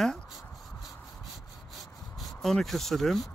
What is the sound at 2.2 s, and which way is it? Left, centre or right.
Speech, centre.